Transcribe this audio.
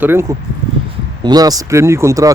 Ринку. У нас прямі контракти.